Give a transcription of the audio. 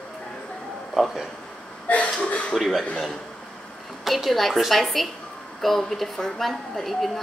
Okay. What do you recommend? If you like Crispy. Spicy, go with the first one. But if you not.